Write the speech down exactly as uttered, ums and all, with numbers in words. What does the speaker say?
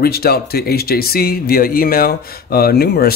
Reached out to H J C via email uh, numerous